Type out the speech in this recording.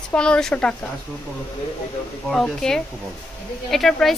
1500 টাকা। ওকে, এটার প্রাইস।